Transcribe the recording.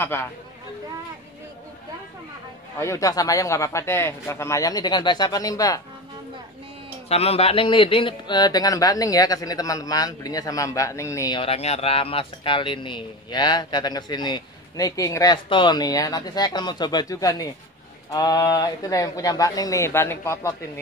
Apa? Ada ini udang sama ayam. Oh ya udah sama ayam nggak apa-apa deh. Udang sama ayam nih dengan Mbak siapa nih, Mbak? Sama Mbak Ning. Sama Mbak Ning nih, ini dengan Mbak Ning ya ke sini teman-teman. Belinya sama Mbak Ning nih, orangnya ramah sekali nih ya, datang ke sini. Nih King Resto nih ya. Nanti saya akan mau coba juga nih. Itu yang punya Mbak Ning nih, Mbak Ning Potlot ini.